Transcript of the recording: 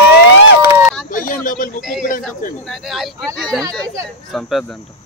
చంపేద్దంట.